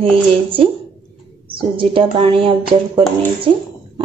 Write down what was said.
ହେଇଯାଇଛି, ସୁଜିଟା ପାଣି ଆବଜର୍ଭ କରିନେଇଛି।